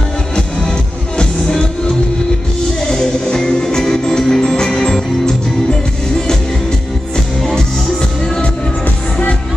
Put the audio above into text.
Someday, baby, precious little words.